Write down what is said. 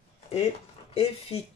Et efficace.